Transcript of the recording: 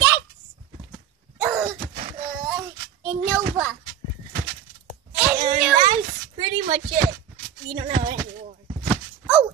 Dex! And Nova. And that's pretty much it. We don't know anymore. Oh,